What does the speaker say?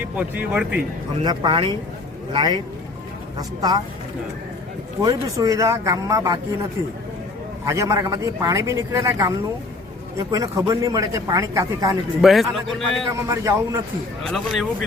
પહોંચી વળતી. અમને પાણી, લાઇટ, રસ્તા, કોઈ બી સુવિધા ગામમાં બાકી નથી. આજે અમારા ગામમાંથી પાણી બી નીકળે ને ગામનું, એ કોઈને ખબર નહીં મળે કે પાણી ક્યાંથી ક્યાં નીકળે. આ નગરપાલિકામાં મારે જવું નથી. આ લોકોને એવું.